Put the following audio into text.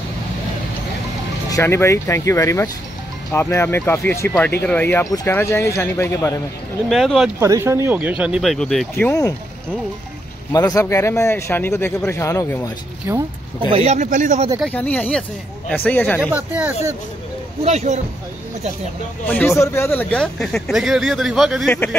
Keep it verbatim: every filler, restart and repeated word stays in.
शानी भाई, thank you very much, आपने हमें काफ़ी अच्छी पार्टी करवाई है। आप कुछ कहना चाहेंगे शानी भाई के बारे में? नहीं, मैं तो आज परेशान ही हो गया हूँ शानी भाई को देख के। क्यों? मतलब साहब कह रहे हैं मैं शानी को देख के परेशान हो गया हूँ आज। क्यों? ओ भाई, आपने पहली दफा देखा, शानी है ही ऐसे। ऐसे ही है शानी। जब आते हैं ऐसे पूरा शोर मचाते हैं। पच्चीस सौ रुपया तो लगा, लेकिन ये तारीफा कदी।